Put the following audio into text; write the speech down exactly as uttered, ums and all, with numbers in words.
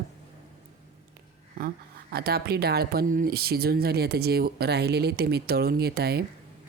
हां, आता आपली डाळ पण शिजून झाली. आता जे राहिलेले ते मी तळून घेत आहे.